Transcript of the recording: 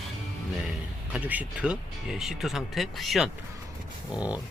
네, 가죽 시트, 예, 시트 상태, 쿠션.